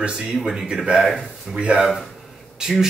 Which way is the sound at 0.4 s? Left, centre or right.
Centre.